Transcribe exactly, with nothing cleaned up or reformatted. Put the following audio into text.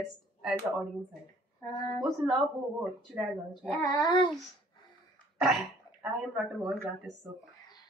As a audience है। वो सुनाओ, वो वो चुड़ैल वाला चुड़ैल। I am not a voice artist, so.